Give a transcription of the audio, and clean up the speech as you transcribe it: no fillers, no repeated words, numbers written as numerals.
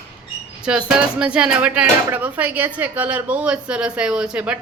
જો, સરસ મજાના વટાણા આપણા બફાઈ ગયા છે. કલર બહુ જ સરસ આવ્યો છે.